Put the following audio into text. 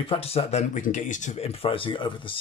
We practice that, then we can get used to improvising over the